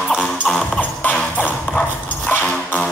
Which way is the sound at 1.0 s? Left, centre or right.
Left.